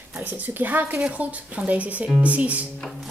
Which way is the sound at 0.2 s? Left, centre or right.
Right.